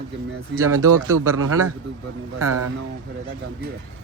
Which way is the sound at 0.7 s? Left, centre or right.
Right.